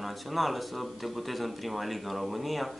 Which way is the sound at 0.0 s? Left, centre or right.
Centre.